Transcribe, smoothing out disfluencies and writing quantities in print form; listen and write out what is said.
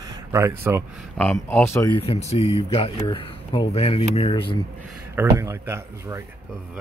Right, so also you can see you've got your little vanity mirrors and everything like that is right there.